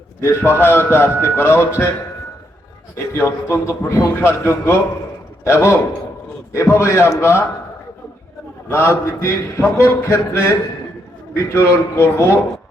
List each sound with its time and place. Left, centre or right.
0.2 s speech: left
3.1 s speech: left
8.7 s speech: left